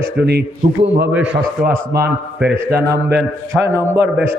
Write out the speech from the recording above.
বেষ্টনী, হুকুম হবে ষষ্ঠ আসমান, ফেরেশতা নামবেন। 6 নম্বর।